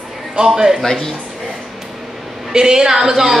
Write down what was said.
Off it. Nike. It ain't Amazon.